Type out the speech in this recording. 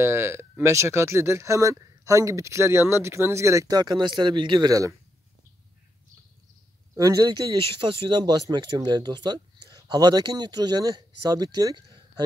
meşakkatlidir. Hemen hangi bitkiler yanına dikmeniz gerektiği hakkında sizlere bilgi verelim. Öncelikle yeşil fasulyeden bahsetmek istiyorum değerli dostlar. Havadaki nitrojeni sabitleyerek.